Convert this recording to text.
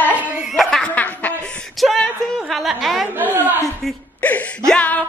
Trying to holla at me. Y'all.